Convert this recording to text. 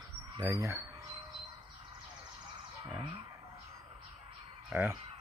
Đây nha. Đó. Thấy không?